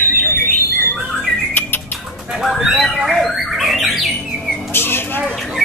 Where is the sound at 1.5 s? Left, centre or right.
Left.